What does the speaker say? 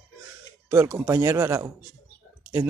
Pero el compañero Arauz es